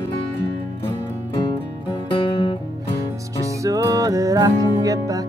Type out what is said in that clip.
It's just so that I can get back.